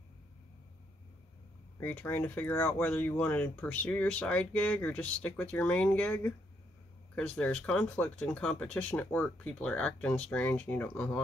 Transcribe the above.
Are you trying to figure out whether you want to pursue your side gig or just stick with your main gig? Because there's conflict and competition at work. People are acting strange and you don't know